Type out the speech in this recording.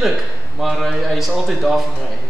Maar hy is altyd daar vir my.